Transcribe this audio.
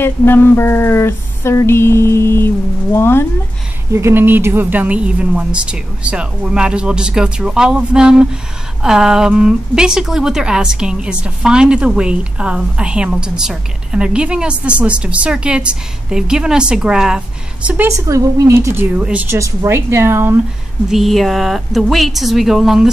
Number 31, you're going to need to have done the even ones too. So we might as well just go through all of them. Basically what they're asking is to find the weight of a Hamilton circuit. And they're giving us this list of circuits. They've given us a graph. So basically what we need to do is just write down the weights as we go along the